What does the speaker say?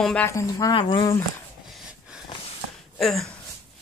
Going back into my room. Ugh.